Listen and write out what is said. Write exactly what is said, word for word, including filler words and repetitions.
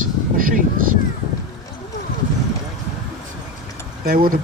Machines. There would have